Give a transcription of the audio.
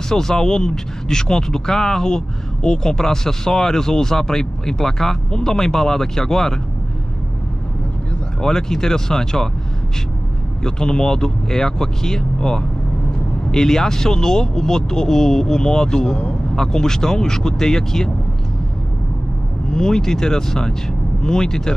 Você usar ou no desconto do carro, ou comprar acessórios, ou usar para emplacar. Vamos dar uma embalada aqui agora. Olha que interessante, ó. Eu tô no modo eco aqui, ó. Ele acionou o motor, o modo a combustão, eu escutei aqui. Muito interessante, muito interessante.